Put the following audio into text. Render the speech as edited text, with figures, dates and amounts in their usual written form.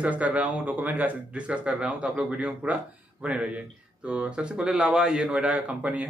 Discuss कर रहा हूँ, डॉक्यूमेंट का डिस्कस कर रहा हूँ, तो आप लोग वीडियो में पूरा बने रहिए। तो सबसे पहले लावा, ये नोएडा का कंपनी।